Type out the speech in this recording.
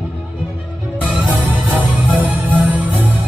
(no speech)